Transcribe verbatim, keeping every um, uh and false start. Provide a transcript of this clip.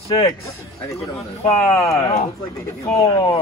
Six, five, four.